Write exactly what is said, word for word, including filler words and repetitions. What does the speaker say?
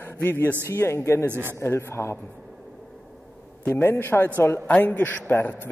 Wie wir es hier in Genesis elf haben. Die Menschheit soll eingesperrt